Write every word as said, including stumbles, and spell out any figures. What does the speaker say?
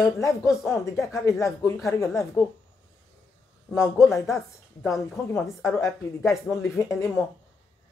Life goes on. The guy carry his life go, you carry your life go. Now go like that. Then you can't give him this R I P. The guy is not living anymore.